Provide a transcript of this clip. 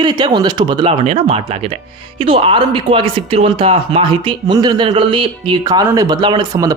ಈ ರೀತಿಯಾಗಿ ಒಂದಷ್ಟು ಬದಲಾವಣೆಯನ್ನು ಮಾಡಲಾಗಿದೆ. ಇದು ಆರಂಭಿಕವಾಗಿ ಸಿಗ್ತಿರುವಂತಹ ಮಾಹಿತಿ. ಮುಂದಿನ ದಿನಗಳಲ್ಲಿ ಈ ಕಾನೂನಿನ ಬದಲಾವಣೆಗೆ ಸಂಬಂಧ.